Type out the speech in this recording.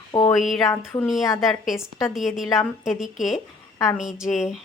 ওই রাঁধুনি আদার পেস্টটা দিয়ে দিলাম। এদিকে আমি যে